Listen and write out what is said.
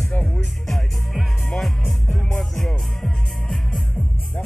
A couple weeks, like a month, 2 months ago. That